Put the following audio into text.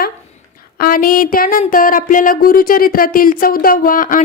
आणि त्यानंतर आपल्याला गुरुचरित्रातील 14वा.